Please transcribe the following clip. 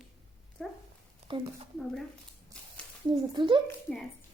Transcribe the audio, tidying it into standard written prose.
Co? Ten. Dobra. Nie zatruty? Nie jest.